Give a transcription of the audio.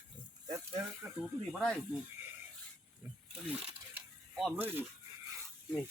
แต่สู้ตัวนี้บ่ได้ นี่ ตัวนี้อ้อมเลยนี่ นี่